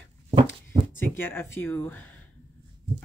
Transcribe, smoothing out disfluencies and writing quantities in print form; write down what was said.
To get a few.